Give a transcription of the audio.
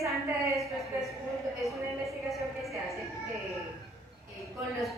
Interesante de esto es que es una investigación que se hace con los